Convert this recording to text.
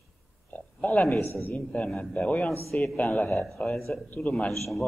Tehát belemész az internetbe, olyan szépen lehet, ha ez tudományosan.